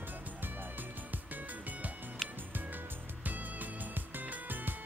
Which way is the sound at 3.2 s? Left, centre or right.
Right.